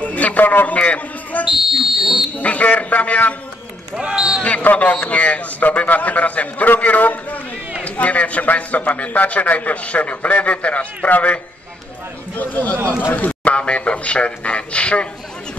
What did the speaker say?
I ponownie Wicher Damian. I ponownie zdobywa tym razem drugi róg. Nie wiem, czy Państwo pamiętacie, najpierw strzelił w lewy, teraz w prawy. Mamy do przerwy 3.